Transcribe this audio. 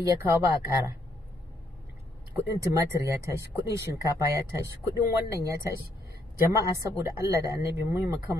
Ya kawo ba a ƙara. Kuɗin tumatir ya tashi, kuɗin shinkafa ya tashi, kuɗin wannan ya tashi. Jama'a, saboda Allah da Annabi, mu yi kan.